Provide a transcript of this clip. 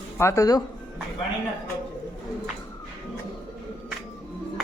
આ તો જો. પાણીના સ્ત્રોત છે.